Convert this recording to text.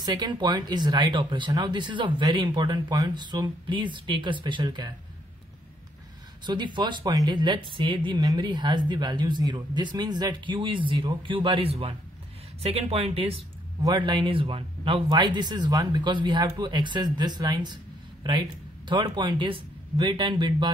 Second point is write operation. Now this is a very important point, so please take a special care. So the first point is, let's say the memory has the value 0. This means that Q is 0, Q bar is 1. Second point is word line is 1. Now why this is 1? Because we have to access this lines, right? Third point is bit and bit bar.